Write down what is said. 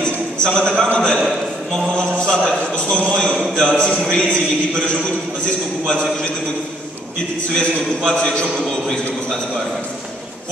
Саме така модель могла стати основною для всіх українців, які переживуть нацистську окупацію і житимуть під совєтською окупацією, якщо б не було Української повстанської армії.